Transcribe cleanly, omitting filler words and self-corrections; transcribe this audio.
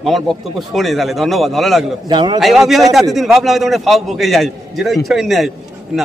আমার বক্তব্য শোনে, তাহলে ধন্যবাদ, ভালো লাগলো। আমি ভাবি হয়তো এতদিন ভাবলাম হয়তো আমরা ফাও বকে যাই, যেটা ইচ্ছা নেয়। না।